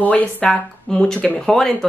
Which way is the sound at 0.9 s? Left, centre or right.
Centre.